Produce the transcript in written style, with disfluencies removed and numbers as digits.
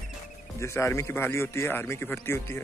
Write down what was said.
जैसे आर्मी की बहाली होती है, आर्मी की भर्ती होती है।